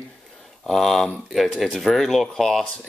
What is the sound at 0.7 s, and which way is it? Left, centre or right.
Speech, centre.